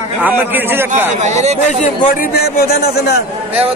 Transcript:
আমি কিনছি একটা। বেশি বডি ব্যবধান আছে না।